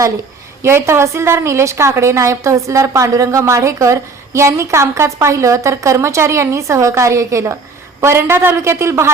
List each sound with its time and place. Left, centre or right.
0.6 s a woman's voice: right